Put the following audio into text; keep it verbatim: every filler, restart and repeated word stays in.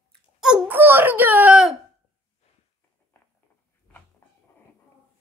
O kurde!